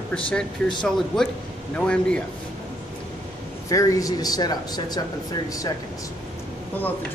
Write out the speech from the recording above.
100% pure solid wood, no MDF. Very easy to set up. Sets up in 30 seconds. Pull out the